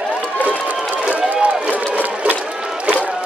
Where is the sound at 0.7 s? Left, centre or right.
Right.